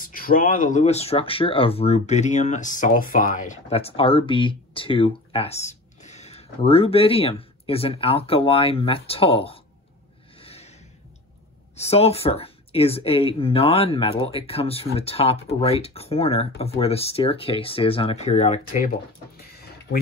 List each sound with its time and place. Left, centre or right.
0.0 s speech: left
10.4 s a sound: centre
11.7 s speech: centre